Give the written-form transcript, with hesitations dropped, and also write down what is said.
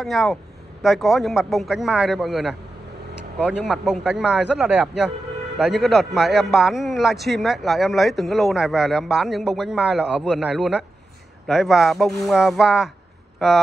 Nhau. Đây có những mặt bông cánh mai đây mọi người này. Có những mặt bông cánh mai rất là đẹp nha. Đấy, những cái đợt mà em bán livestream đấy là em lấy từng cái lô này về là em bán những bông cánh mai là ở vườn này luôn đấy. Đấy, và bông va.